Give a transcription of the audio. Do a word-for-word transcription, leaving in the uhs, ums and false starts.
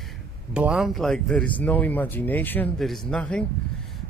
Bland, like there is no imagination, there is nothing.